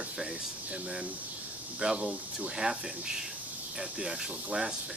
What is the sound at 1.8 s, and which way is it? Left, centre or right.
Speech, centre.